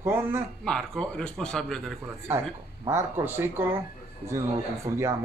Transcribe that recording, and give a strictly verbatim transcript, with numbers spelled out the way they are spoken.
Con Marco, responsabile delle colazioni. Ecco, Marco al secolo, così non lo confondiamo.